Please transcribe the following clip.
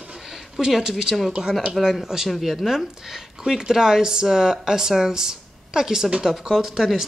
Później oczywiście mój ukochany Eveline 8 w 1. Quick Dry z Essence, taki sobie top coat, ten jest